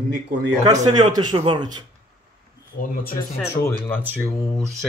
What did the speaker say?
Niko nije... Kad ste vi otišli u bolnicu? Odmah čim smo čuli, znači u